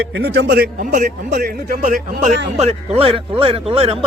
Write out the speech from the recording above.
850 50 50 850 50 50 900 900 950.